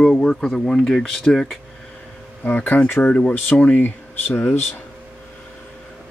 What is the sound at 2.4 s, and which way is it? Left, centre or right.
Speech, left.